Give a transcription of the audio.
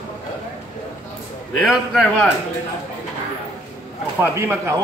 Leandro Carvalho. O Fabinho Macarrão.